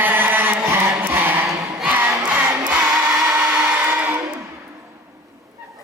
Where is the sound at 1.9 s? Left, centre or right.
Right.